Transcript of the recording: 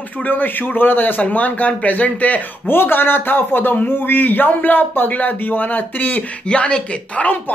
Studio में shoot हो रहा था, जहां सलमान खान प्रेजेंट थे। वो गाना था for the movie Yamla Pagla Deewana 3, यानी कि धर्म।